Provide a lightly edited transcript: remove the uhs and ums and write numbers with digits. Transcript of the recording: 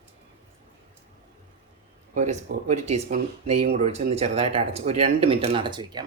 ഒരു ടീസ്പൂൺ നെയ്യും കൂടെ ഒഴിച്ച് ഒന്ന് ചെറുതായിട്ട് അടച്ച് ഒരു 2 മിനിറ്റ് ഒന്ന് അടച്ച് വയ്ക്കാം.